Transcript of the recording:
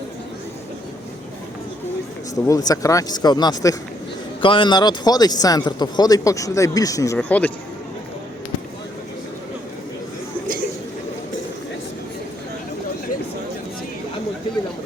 Це вулиця Краківська, одна з тих. Коли народ входить в центр, то входить поки що людей більше, ніж виходить.